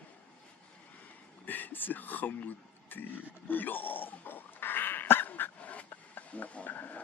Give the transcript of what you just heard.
איזה חמודים, יואו.